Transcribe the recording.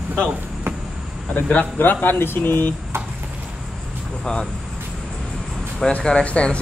Tahu. Ada gerak-gerakan di sini. Tuhan. Banyak sekali ekstensi.